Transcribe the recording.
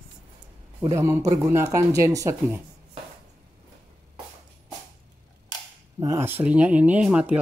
Udah mempergunakan genset nih. Nah, aslinya ini mati.